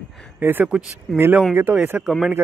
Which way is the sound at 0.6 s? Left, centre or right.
Centre.